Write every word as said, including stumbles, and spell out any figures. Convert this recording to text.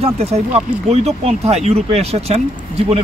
জানতে চাইবো, আপনি বৈধ পন্থায় ইউরোপে এসেছেন, জীবনের।